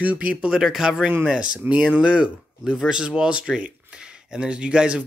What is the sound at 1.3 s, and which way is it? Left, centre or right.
Speech, right.